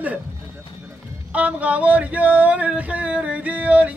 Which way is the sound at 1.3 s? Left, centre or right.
Right.